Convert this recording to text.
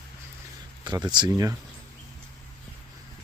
Tradycyjnie.